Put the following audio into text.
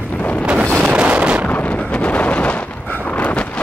よし。